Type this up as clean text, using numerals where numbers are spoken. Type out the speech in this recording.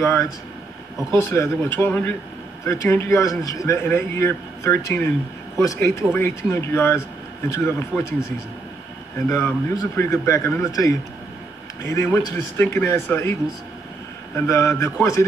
Yards, or close to that. They went 1,200, 1,300 yards in that year, 13, and of course over 1,800 yards in 2014 season. And he was a pretty good back. And I'm going to tell you, he then went to the stinking ass Eagles. And of course, they